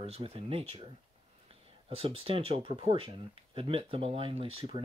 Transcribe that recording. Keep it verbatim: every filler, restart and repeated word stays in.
Within nature. A substantial proportion admit the malignly supernatural.